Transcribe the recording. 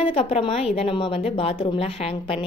அதுக்கப்புறமா இதை நம்ம வந்து பாத்ரூமில் ஹேங் பண்ணி.